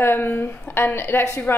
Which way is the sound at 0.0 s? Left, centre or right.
Left.